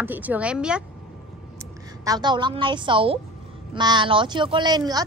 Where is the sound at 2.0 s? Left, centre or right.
Centre.